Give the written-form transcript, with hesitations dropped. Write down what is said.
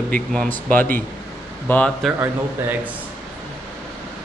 Big Mom's body, but there are no pegs.